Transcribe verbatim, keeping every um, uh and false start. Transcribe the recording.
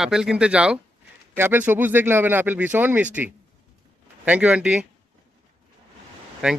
Apple কিনতে যাও, এই আপেল সবুজ দেখলে হবে না, আপেল ভীষণ মিষ্টি। Thank you aunty, thank.